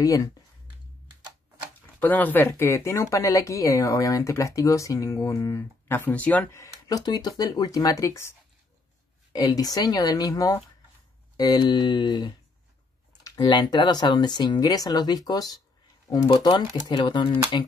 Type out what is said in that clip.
Bien. Podemos ver que tiene un panel aquí, obviamente plástico, sin ninguna función. Los tubitos del Ultimatrix, el diseño del mismo, la entrada, o sea, donde se ingresan los discos, un botón, que este es el botón